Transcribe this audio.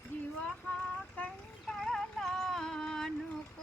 जीव हा कंटाळला. नको.